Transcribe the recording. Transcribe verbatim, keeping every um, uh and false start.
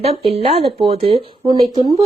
இல்லாத போது உன்னை துன்ப.